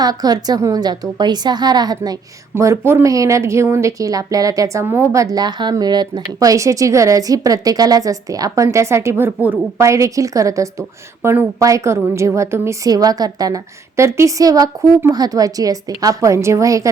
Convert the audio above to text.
हा खर्च होऊन जातो, पैसा हा राहत नाही. भरपूर मेहनत घेऊन देखील आपल्याला त्याचा मोबदला हा मिळत नाही. पैशाची गरज ही प्रत्येकालाच असते. आपण त्यासाठी भरपूर उपाय देखील करत असतो. पण उपाय करून जेव्हा तुम्ही सेवा करताना तर ती सेवा खूप महत्त्वाची असते. आपण जेव्हा एका